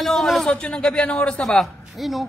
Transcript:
Ano, alas 8 ng gabi, anong oras na ba? Ayun oh.